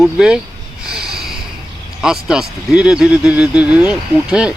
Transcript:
উঠবে আস্তে আস্তে, ধীরে ধীরে ধীরে ধীরে উঠে।